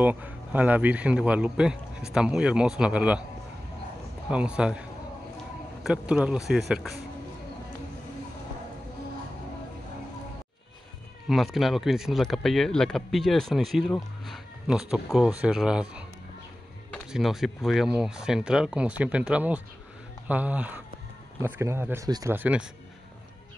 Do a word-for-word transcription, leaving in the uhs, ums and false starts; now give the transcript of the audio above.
A la Virgen de Guadalupe. Está muy hermoso, la verdad. Vamos a capturarlo así de cerca. Más que nada lo que viene siendo la capilla, la capilla de San Isidro nos tocó cerrado. Si no, si podíamos entrar como siempre entramos a más que nada a ver sus instalaciones.